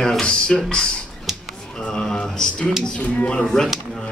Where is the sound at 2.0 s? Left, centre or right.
Centre.